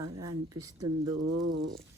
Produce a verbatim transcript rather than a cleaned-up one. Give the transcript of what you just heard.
బాగా అనిపిస్తుందో.